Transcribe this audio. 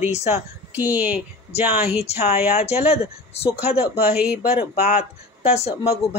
सा किए जाहि छाया जलद सुखद भई बर बात। तस मगु।